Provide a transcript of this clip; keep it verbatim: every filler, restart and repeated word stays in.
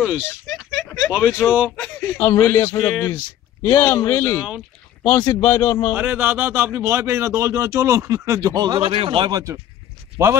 Pabitra. I'm really afraid of this. Yeah, I'm really. Once it bite on my. আরে দাদা, তো আপনি ভয় পেয়ে না, দল জোড়া চলুন, জল জোড়া থেকে ভয় পাচ্ছ, ভয়।